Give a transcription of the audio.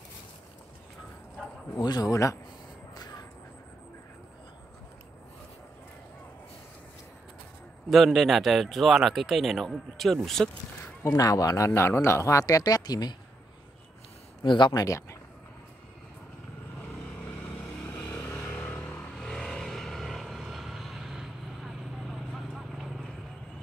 Ôi giời ơi lắm. Đơn đây là do là cái cây này nó cũng chưa đủ sức. Hôm nào bảo là nở nó nở hoa toe toét thì mới. Góc này đẹp này.